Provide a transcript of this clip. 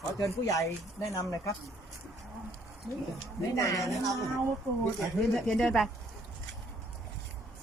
ขอเชิญผู้ใหญ่แนะนำหน่อยครับ ไม่นาน เพียนเดินไป.